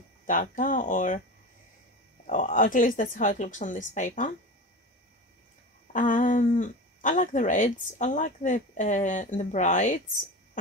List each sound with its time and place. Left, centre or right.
0.3 s speech: left
2.2 s speech: left
5.9 s speech: left